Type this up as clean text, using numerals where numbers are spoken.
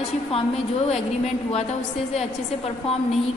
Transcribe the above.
Form में जो agreement हुआ था उससे से अच्छे से परफॉर्म नहीं।